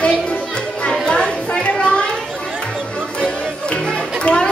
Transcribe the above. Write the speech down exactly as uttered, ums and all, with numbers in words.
And one, turn around.